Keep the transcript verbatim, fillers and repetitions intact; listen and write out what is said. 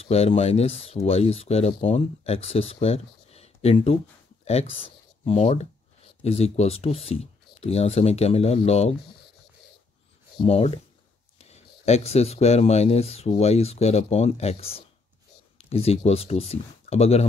Square minus y square upon x square into x mod is equals to c। तो यहाँ से हमें क्या मिला? Log mod x square minus y square upon x is equals to c। अब अगर हम।